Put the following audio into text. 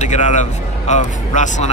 To get out of wrestling.